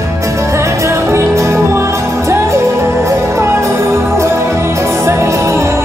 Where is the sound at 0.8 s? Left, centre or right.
Right.